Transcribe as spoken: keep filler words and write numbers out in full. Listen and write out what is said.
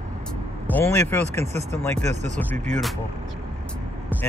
Only if it was consistent like this, this would be beautiful.